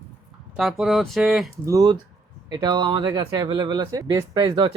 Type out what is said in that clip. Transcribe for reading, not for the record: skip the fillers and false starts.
তারপরে হচ্ছে ব্লুথ, এটাও আমাদের কাছে অ্যাভেলেবেল আছে। বেস্ট প্রাইস দেওয়ার।